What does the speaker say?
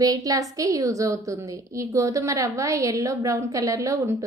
Wait లాస్కి use అవుతుంది. ఈ గోధుమ రవ్వ ఎల్లో బ్రౌన్ కలర్లో ఉంటుంది.